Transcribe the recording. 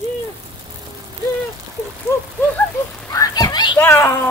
Yeah.